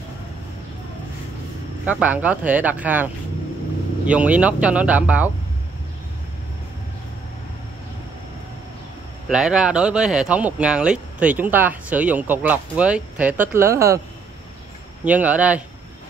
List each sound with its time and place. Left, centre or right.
1.9 s speech: centre
9.3 s speech: centre
15.0 s speech: centre